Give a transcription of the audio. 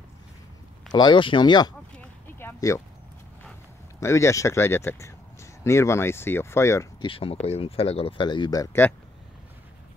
A Lajos nyomja? Oké, igen. Jó. Na, ügyesek legyetek. Nirvana is Sea of Fire, kis homokon jövünk fele galo, fele überke.